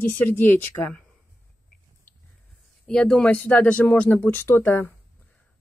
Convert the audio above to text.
Сердечко. Я думаю, сюда даже можно будет что-то.